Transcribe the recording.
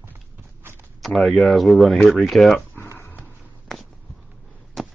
All right, guys, we're running hit recap.